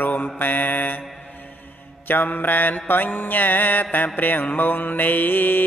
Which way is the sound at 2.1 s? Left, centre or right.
Left.